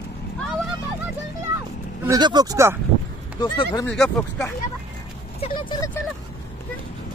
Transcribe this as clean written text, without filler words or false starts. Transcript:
आओ आओ बाबा जल्दी आओ। मिल गया फोक्स का दोस्तों, घर मिल गया फोक्स का। चलो चलो चलो।